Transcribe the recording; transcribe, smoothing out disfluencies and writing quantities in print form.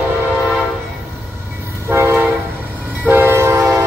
(no speech)